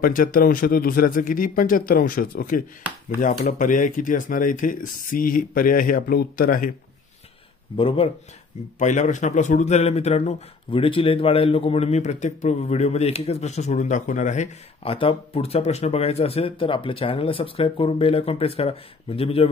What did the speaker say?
75 अंश तर दुसऱ्याचं किती? 75 अंशच. ओके, म्हणजे आपला पर्याय किती असणार आहे इथे? सी पर्याय हे आपलं उत्तर आहे. बरोबर. पहिला प्रश्न आपला सोडून झालेला मित्रांनो. व्हिडिओची लेंथ वाढायला नको म्हणून मी प्रत्येक व्हिडिओमध्ये एक एकच प्रश्न सोडून दाखवणार आहे. आता पुढचा प्रश्न बघायचा असेल तर आपल्या चॅनलला सबस्क्राईब करून bell icon press करा, म्हणजे मी जेव्हा